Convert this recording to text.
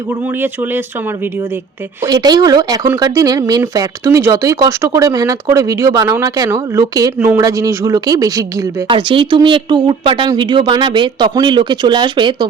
হুড়মুড়িয়ে চলে এসছো আমার ভিডিও দেখতে। এটাই হলো এখনকার দিনের মেন ফ্যাক্ট। তুমি যতই কষ্ট করে মেহনত করে ভিডিও বানাও না কেন, লোকে নোংরা জিনিসগুলোকেই বেশি গিলবে। আর যেই তুমি একটু উটপাটাং ভিডিও বানাবে, তখনই লোকে চলে আসবে। তো।